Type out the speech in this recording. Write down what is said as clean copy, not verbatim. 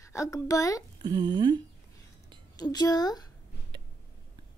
अकबर. ज.